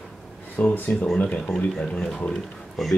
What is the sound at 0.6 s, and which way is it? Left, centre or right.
Speech, left.